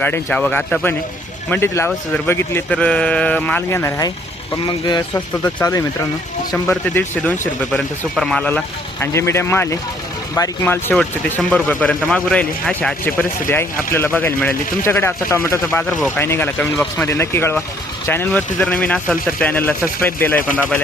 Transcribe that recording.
गाड्यांची आवक आता पण आहे. मंडीतील अवस्था जर बघितली तर माल घेणार आहे, पण मग स्वस्त तर चालू आहे मित्रांनो. 100 ते 150, 200 रुपयेपर्यंत सुपर मालाला आणि जे मीडियम माल आहे, बारीक माल शेवटचे, ते 100 रुपयेपर्यंत मागू राहिले. अशी आजची परिस्थिती आहे आपल्याला बघायला मिळाली. तुमच्याकडे आजचा टोमॅटोचा बाजारभाव काय निघाला, कमेंट बॉक्समध्ये नक्की कळवा. चॅनलवरती जर नवीन असाल तर चॅनलला subscribe, bell icon दाबायला.